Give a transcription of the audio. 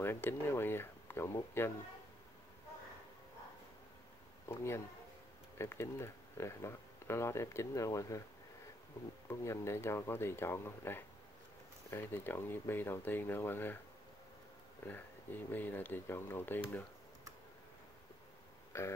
F9 các bạn nha, chọn bút nhanh, bút nhanh F9 nè, nó load F9 nè các bạn ha. Bút nhanh để cho có tùy chọn không? Đây, đây thì chọn USB đầu tiên nữa các bạn ha. Đây, USB là tùy chọn đầu tiên nữa.